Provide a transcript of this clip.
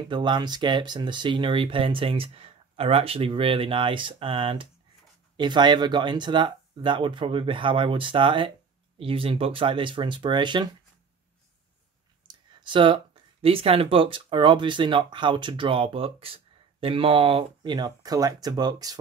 The landscapes and the scenery paintings are actually really nice, and if I ever got into that, that would probably be how I would start it, using books like this for inspiration. So these kind of books are obviously not how to draw books. They're more, you know, collector books.